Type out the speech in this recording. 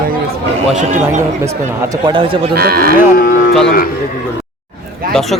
65 ভাঙে বেচবে না। আচ্ছা, কয়টা হয়েছে পর্যন্ত? চলো আমি একটু দেখি গরু। দর্শক।